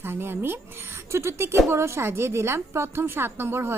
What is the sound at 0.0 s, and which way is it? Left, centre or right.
A woman's voice, right.